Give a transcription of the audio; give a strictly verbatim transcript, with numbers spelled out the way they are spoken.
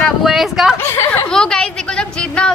हुआ है इसका। वो गाइस देखो, जब जीतना।